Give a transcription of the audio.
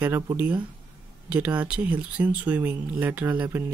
Parapodia যেটা আছে helps in swimming, lateral appendage.